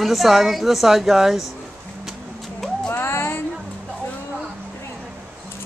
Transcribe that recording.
To the side, move to the side, guys. One, two, three.